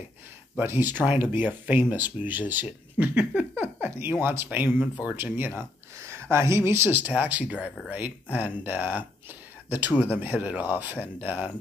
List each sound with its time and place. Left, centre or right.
0.6 s speech: right
5.9 s a sound: right
6.3 s speech: right